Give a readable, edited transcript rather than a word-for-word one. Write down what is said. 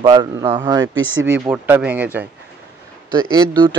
আবার না হয় পিসিবি বোর্ডটা ভেঙে যায়। তো এই দুটা।